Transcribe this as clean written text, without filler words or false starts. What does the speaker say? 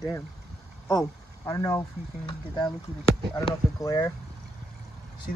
Damn. Oh, I don't know if you can get that look. I don't know if the glare. See